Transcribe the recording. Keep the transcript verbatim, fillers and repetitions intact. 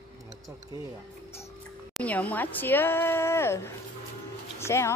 Nhỏ mua chia xe.